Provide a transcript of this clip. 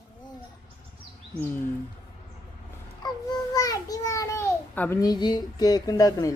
അപ്പം നീ കേക്ക് ഉണ്ടാക്കണില്ലേ?